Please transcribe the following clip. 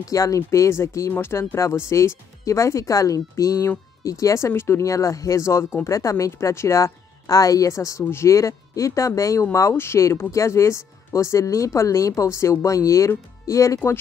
Aqui a limpeza aqui, mostrando pra vocês que vai ficar limpinho e que essa misturinha ela resolve completamente pra tirar aí essa sujeira e também o mau cheiro, porque às vezes você limpa, limpa o seu banheiro e ele continua.